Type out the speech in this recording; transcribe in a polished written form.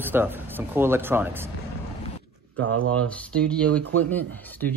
Stuff, some cool electronics. Got a lot of studio equipment, studio.